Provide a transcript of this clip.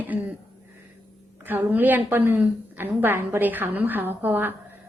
เขาโรงเรียนป.1 อนุบาลบ่ได้เข้านำเขา เพราะว่า